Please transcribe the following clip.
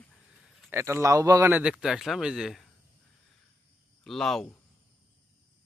একটা লাউ বাগানে দেখতে আসলাম, এই যে লাউ।